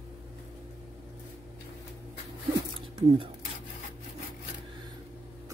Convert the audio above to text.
이쁩니다.